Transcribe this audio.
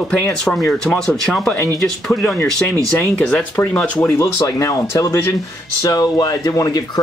Pants from your Tommaso Ciampa and you just put it on your Sami Zayn, because that's pretty much what he looks like now on television. So I did want to give